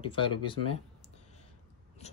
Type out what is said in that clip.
45 rupees में।